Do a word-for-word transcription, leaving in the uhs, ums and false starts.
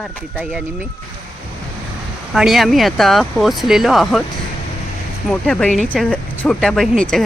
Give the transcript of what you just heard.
भारतीताई आणि मी. आणि आम्ही आता पोहोचलेलो आहोत मोठ्या बहिणीच्या घ- छोट्या बहिणीच्या.